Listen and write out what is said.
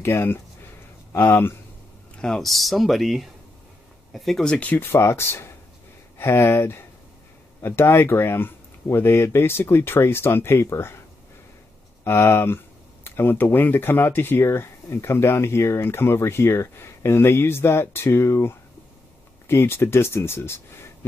Again, how somebody, I think it was a Cutefox, had a diagram where they had basically traced on paper. I want the wing to come out to here and come down here and come over here. And then they used that to gauge the distances.